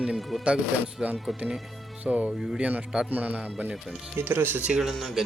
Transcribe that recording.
ನಿಮ್ಗೆ ಗೊತ್ತಾಗುತ್ತೆ ಅನ್ಸುತ್ತೆ ಅನ್ಕೋತೀನಿ. ಸೊ ಈ ವಿಡಿಯೋನ ಸ್ಟಾರ್ಟ್ ಮಾಡೋಣ ಬನ್ನಿ ಫ್ರೆಂಡ್ಸ್. ಈ ಥರ ಸಸಿಗಳನ್ನು.